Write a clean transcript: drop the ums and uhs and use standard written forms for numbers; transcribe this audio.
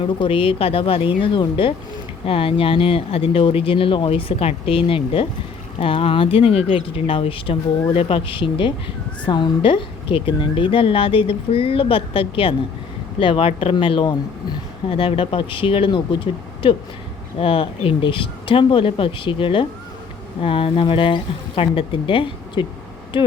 കുറേ കഥ പറയുന്നത് കൊണ്ട് ഞാൻ അതിന്റെ original voice cut ചെയ്യുന്നുണ്ട്. ആദ്യം നിങ്ങൾ കേട്ടിട്ടുണ്ടാവും ഇഷ്ടം പോലെ പക്ഷീന്റെ സൗണ്ട് കേൾക്കുന്നുണ്ട്. ഇതല്ലാതെ ഇത് ഫുള്ള് ബത്തക്കയാണ് അല്ലേ, വാട്ടർ മെലോൺ. അതവിടെ പക്ഷികൾ നോക്കൂ, ചുറ്റും ഉണ്ട് ഇഷ്ടം പോലെ പക്ഷികൾ നമ്മുടെ കണ്ടത്തിന്റെ ചുറ്റും.